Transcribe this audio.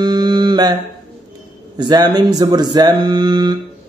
জামিম জবর জাম।